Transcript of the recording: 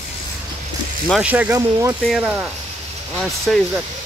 Nós chegamos ontem, era umas 6 da...